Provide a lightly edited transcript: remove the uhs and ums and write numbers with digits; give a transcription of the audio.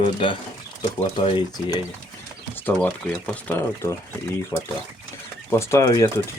Да, то хватає і цієї. Ставатку я поставив, то її хватає. Поставив я тут.